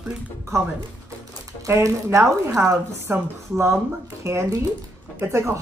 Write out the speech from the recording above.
Pretty common. And now we have some plum candy. It's like a